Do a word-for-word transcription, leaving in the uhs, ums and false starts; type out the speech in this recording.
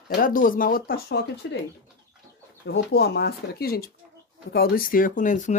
Era duas, mas a outra tá choque eu tirei. Eu vou pôr a máscara aqui, gente, por causa do esterco, né? Isso não